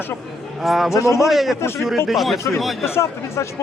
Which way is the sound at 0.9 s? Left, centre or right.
Left.